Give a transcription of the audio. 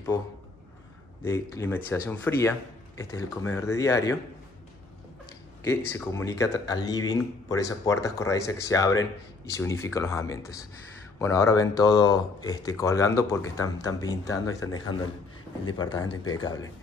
De climatización fría. Este es el comedor de diario que se comunica al living por esas puertas corredizas que se abren y se unifican los ambientes. Bueno, ahora ven todo colgando porque están pintando y están dejando el departamento impecable.